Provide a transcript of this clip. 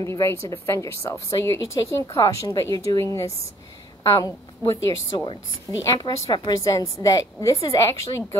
Be ready to defend yourself. So you're taking caution, but you're doing this with your swords. The Empress represents that this is actually